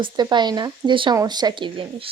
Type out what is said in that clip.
বুঝতে পারি না যে সমস্যা কী জিনিস।